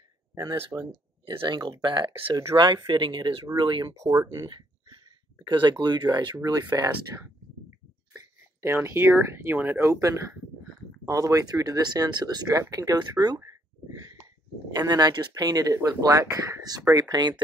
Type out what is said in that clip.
And this one is angled back. So dry fitting it is really important because that glue dries really fast. Down here, you want it open all the way through to this end so the strap can go through. And then I just painted it with black spray paint.